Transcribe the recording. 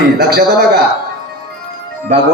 लक्षात आलं का? भगवान.